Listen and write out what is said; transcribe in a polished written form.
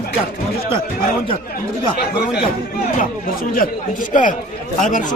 50, 50 টাকা, 12 50, 50 টাকা, 12 50, 50 টাকা, 1250, 50 টাকা, আর 1200।